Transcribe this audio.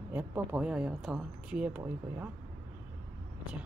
예뻐 보여요. 더 귀해 보이고요. 자.